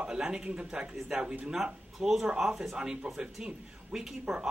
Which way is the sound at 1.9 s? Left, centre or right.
Centre.